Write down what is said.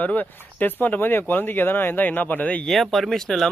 Test பண்ணுற போது என் குழந்தைக்கு எதனா இருந்தால் என்ன பண்ணுறது, ஏன் பர்மிஷன் இல்லாமல்.